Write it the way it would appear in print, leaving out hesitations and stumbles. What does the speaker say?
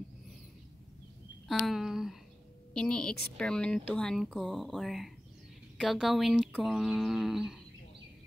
Ang ini-eksperimentuhan ko or gagawin kong.